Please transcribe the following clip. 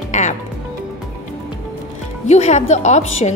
App. You have the option